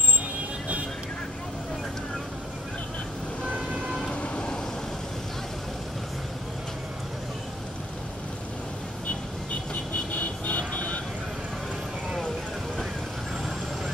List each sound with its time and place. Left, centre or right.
3.5 s vehicle: centre
4.1 s vehicle: left
10.1 s music: left